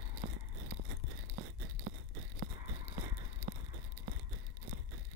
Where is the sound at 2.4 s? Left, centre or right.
Right.